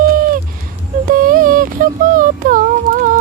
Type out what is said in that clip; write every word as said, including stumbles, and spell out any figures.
দেখব তোমায়।